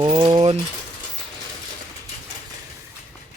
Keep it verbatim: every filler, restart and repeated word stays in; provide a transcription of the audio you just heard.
น